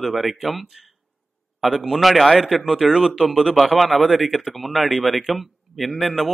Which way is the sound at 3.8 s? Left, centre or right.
Centre.